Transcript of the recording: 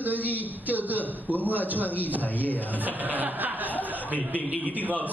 东西叫做文化创意产业啊。你一定要。